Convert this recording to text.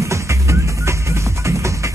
(no speech)